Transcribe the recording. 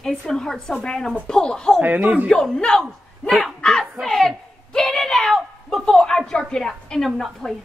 It's going to hurt so bad I'm going to pull a hole through your nose. Hey, I need you. Now, I said, get it out before I jerk it out. And I'm not playing.